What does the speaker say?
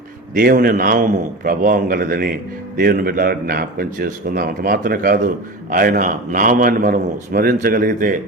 దేవుని నామము ప్రభావం గలదని దేవుని బిడ్డలారా జ్ఞాపకం చేసుకుందాం. అంత మాత్రమే కాదు, ఆయన నామాన్ని మనము స్మరించగలిగితే.